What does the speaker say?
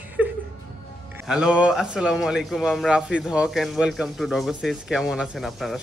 Hello, আসসালামু আলাইকুম, I'm Rafid Haque and welcome to Dogosage. কেমন আছেন আপনারা?